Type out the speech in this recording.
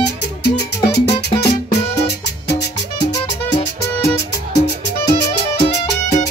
(no speech)